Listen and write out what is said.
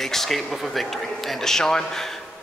Escape with a victory. And Deshaun,